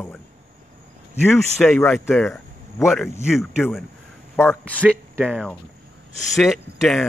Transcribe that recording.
You stay right there. What are you doing? Bark, sit down. Sit down.